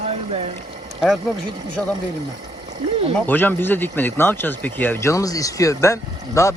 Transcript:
Hayatıma bir şey dikmiş adam değilim ben. Ama Hocam biz de dikmedik. Ne yapacağız peki ya? Canımız istiyor. Ben daha